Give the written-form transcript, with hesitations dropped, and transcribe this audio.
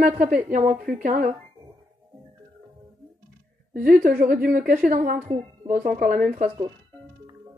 Attrapé. Il en manque plus qu'un là. Zut, j'aurais dû me cacher dans un trou. Bon, c'est encore la même phrase quoi.